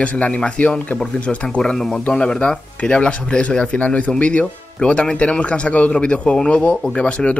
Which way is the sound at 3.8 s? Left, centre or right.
Left.